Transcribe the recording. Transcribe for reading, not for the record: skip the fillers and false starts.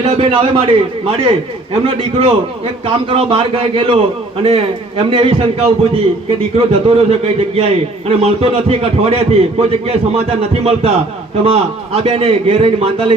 બેન આવે માડી માડી એમનો દીકરો એક કામ કરવા બહાર ગયેલો અને એમને એવી શંકા ઊભી હતી કે દીકરો જતો રહ્યો છે કઈ જગ્યાએ અને મળતો નથી, એક અઠવાડિયાથી કોઈ જગ્યાએ સમાચાર નથી મળતા. તેમાં આ બેને ઘેર રહીને માનતા.